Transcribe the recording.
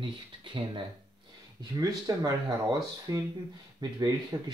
Nicht kenne. Ich müsste mal herausfinden, mit welcher.